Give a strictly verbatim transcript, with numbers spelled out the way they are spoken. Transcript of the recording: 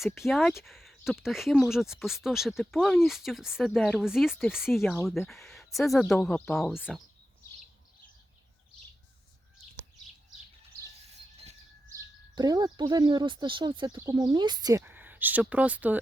П'ять, то птахи можуть спустошити повністю все дерево, з'їсти всі ягоди. Це задовга пауза. Прилад повинен розташовуватися в такому місці, що просто